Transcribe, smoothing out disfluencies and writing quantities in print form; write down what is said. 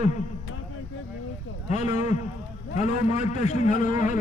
Hello, hello, mic testing, hello, hello.